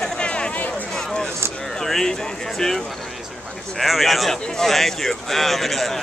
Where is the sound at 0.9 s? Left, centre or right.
Centre.